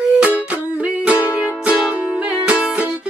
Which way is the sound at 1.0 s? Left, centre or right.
Centre.